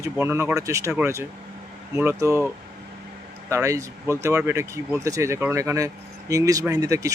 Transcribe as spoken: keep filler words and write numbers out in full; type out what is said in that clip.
কিছু বর্ণনা করার চেষ্টা করেছে। মূলত তারাই বলতে পারবে এটা কি বলতে চেয়েছে, কারণ এখানে ইংলিশ বা হিন্দিতে কিছু।